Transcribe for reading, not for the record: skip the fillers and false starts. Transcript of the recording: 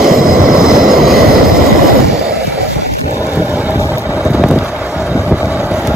(no speech)